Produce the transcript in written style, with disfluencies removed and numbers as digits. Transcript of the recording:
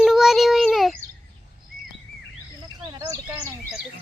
वरी होईना. तिनं खायला राहू दे, काय नाही होत.